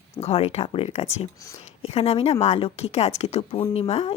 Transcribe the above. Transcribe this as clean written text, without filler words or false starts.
ঘরে ঠাকুরের কাছে। এখানে আমি না মা লক্ষ্মীকে, আজকে তো পূর্ণিমা,